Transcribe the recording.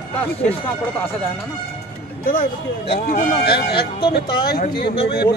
শেষ না করে তো আসা যায় না। না একদমই তাই, যেভাবে।